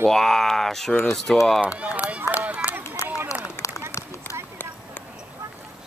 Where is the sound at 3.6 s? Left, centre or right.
Left.